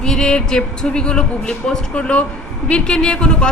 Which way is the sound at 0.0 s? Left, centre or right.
Centre.